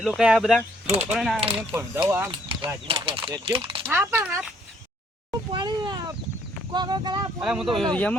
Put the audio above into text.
લોકો આ બધા છોકરાને આ એમ ભણદાઓ, આ રાજી નાખો અત્યારે જો. હા, પણ હાથ પાણી કોકરો કરા. અરે, હું તો રિયલમાં.